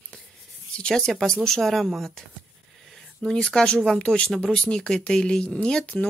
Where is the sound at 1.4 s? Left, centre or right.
Centre.